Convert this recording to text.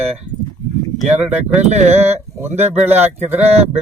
2 ಎಕರೆಯಲ್ಲಿ ಒಂದೇ ಬೆಳೆ ಹಾಕಿದ್ರೆ.